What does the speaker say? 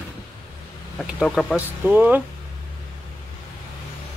Aqui tá o capacitor.